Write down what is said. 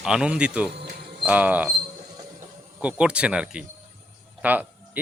আনন্দিত করছেন আর কি। তা।